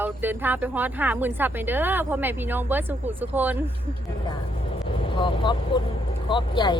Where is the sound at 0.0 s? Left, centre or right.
Centre.